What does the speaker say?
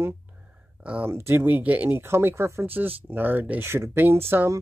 Did we get any comic references? No, there should have been some.